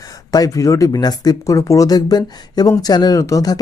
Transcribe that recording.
তাই ভিডিওটি বিনা স্কিপ করে পুরো দেখবেন এবং চ্যানেলে নতুন থাকলে।